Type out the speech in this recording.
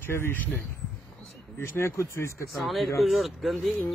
Մինչև իջնենք։ Իջնենք ու ցույց կտանք իրանց։ 22-րդ գնդի։